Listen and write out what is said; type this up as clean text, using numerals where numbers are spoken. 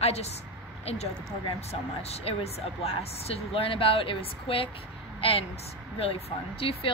I just enjoyed the program so much. It was a blast to learn about. It was quick and really fun. Do you feel